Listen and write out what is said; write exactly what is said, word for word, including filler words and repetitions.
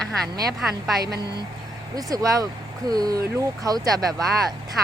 อาหารแม่พันธุ์ไปมันรู้สึกว่าคือลูกเขาจะแบบว่าท